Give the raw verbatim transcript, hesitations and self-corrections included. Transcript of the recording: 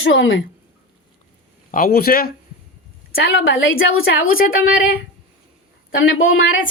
શું અમે? આવું છે? ચાલો બા, લઈ જવું છે? આવું છે તમારે? તમને બહુ મારે છે.